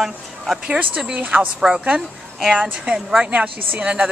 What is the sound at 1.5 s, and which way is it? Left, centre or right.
A woman's voice, centre.